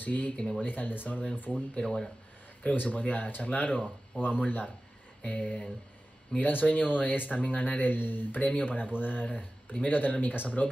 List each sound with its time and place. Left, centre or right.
0.0 s speech: left
0.4 s speech: left
0.7 s speech: left
1.5 s speech: left
2.6 s speech: left
5.2 s speech: left
7.9 s speech: left
9.3 s speech: left